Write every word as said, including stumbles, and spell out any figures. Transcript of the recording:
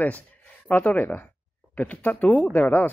A la torera. Pero tú, tú, de verdad.